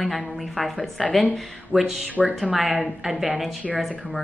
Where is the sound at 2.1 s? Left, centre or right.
Right.